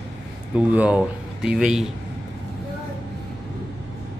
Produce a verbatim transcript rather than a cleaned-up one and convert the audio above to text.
Google ti vi.